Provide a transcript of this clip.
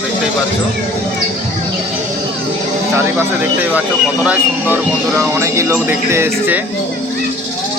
দেখতেই পাচ্ছ চারিপাশে, দেখতেই পাচ্ছ কতটাই সুন্দর বন্ধুরা, অনেকই লোক দেখতে এসছে।